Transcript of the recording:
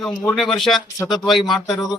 ಮೂರನೇ ವರ್ಷ ಸತತವಾಗಿ ಮಾಡ್ತಾ ಇರೋದು.